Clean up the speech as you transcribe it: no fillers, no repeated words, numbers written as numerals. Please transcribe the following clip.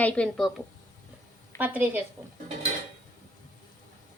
అయిపోయింది పోపు. పచ్చడి వేసేసుకుంటాం.